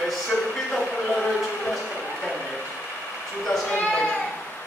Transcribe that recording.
E sirkihda pwurala reh Sudas, uhdahn Sudas en mweidala.